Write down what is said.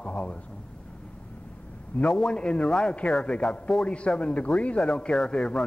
Alcoholism. No one in the room, I don't care if they got 47 degrees, I don't care if they've run